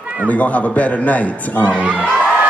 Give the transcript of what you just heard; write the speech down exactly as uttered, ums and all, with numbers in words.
And we're gonna have a better night. Um.